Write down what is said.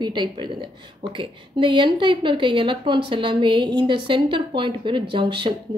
B type எழுதுங்க. Okay, இந்த என் டைப்பில் இருக்க எலக்ட்ரான்ஸ் எல்லாமே இந்த சென்டர் பாயிண்ட் பேர் ஜங்ஷன். இந்த